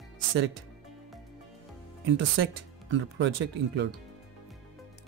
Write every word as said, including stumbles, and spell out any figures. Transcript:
Select Intersect under Project Include.